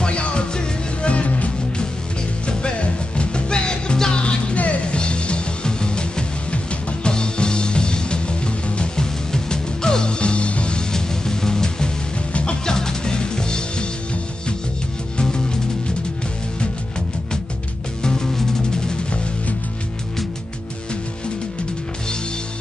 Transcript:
For your children, it's the best of darkness. Of darkness.